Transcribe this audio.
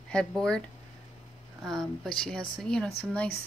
headboard. But she has, you know, some nice